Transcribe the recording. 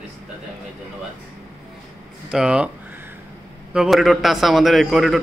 তাতে আমি ধন্যবাদ। তো করিডোরটা আছে আমাদের, এই করিডোর।